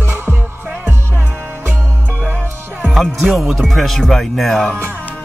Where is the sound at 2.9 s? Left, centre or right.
Centre.